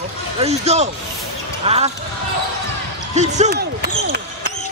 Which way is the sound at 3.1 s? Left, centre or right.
Centre.